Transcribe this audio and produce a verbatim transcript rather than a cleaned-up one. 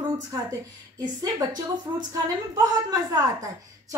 Fruits खाते हैं। इससे बच्चों को फ्रूट्स खाने में बहुत मजा आता है।